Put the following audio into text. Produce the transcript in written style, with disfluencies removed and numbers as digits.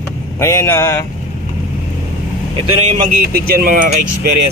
Ngayon na, ito na yung mag-iipit dyan mga ka-experience.